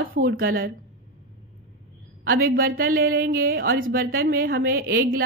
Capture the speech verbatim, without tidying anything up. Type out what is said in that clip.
Food colour. अब एक बर्तन ले लेंगे और इस बर्तन में हमें एक गिलास।